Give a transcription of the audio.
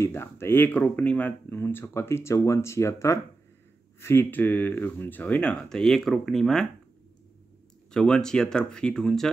दाम। त एक रोपनीमा हुन्छ कति? 5476 फिट हुन्छ, होइन? त एक रोपनीमा 5476 फिट हुन्छ।